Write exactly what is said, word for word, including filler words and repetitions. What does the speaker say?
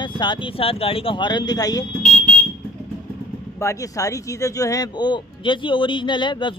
साथ ही साथ गाड़ी का हॉर्न दिखाइए। बाकी सारी चीज़ें जो हैं वो जैसी ओरिजिनल है, बस।